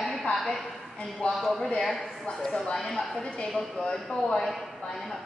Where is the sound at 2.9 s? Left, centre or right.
Left.